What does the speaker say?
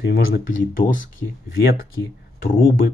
Ими можно пилить доски, ветки, трубы.